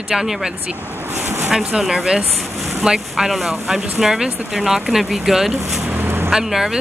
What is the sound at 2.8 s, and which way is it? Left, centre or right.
Speech, right.